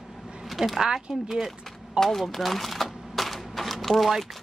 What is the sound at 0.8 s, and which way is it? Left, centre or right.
Speech, centre.